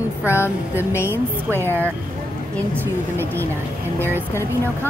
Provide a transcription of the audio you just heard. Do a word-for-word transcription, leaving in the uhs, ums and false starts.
From the main square into the Medina, and there is gonna be no